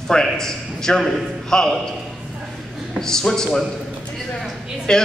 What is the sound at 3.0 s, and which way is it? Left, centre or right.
Speech, centre.